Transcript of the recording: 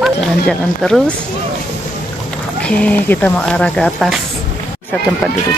Jalan-jalan terus. Oke, kita mau arah ke atas. Bisa tempat duduk.